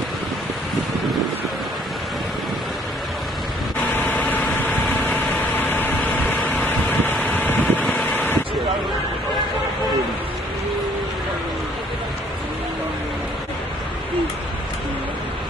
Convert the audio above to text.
(no speech)